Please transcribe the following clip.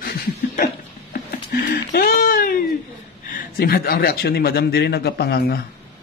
Ay! Ang reaksyon ni Madam diri nagapanganga.